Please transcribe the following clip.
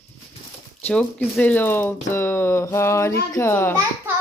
Çok güzel oldu. Harika. Ben.